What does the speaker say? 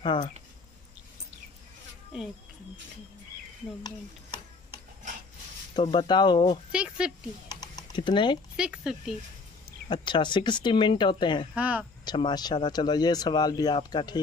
हाँ। 1 घंटे, 2 मिनट। तो बताओ। 650। कितने? 650। अच्छा, 60 मिनट होते हैं। हाँ। अच्छा माशाल्लाह, चलो ये सवाल भी आपका ठीक।